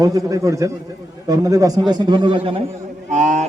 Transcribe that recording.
সহযোগিতা করেছেন, তো আপনাদের অসংখ্য অসংখ্য ধন্যবাদ জানাই। আর।